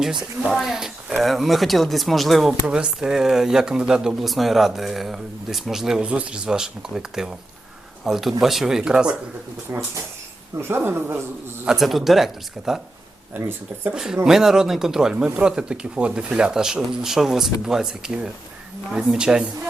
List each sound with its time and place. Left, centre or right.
0.0 s speech: centre
2.6 s speech: centre
4.2 s speech: centre
6.0 s speech: centre
9.7 s speech: right
11.8 s speech: centre
13.9 s speech: centre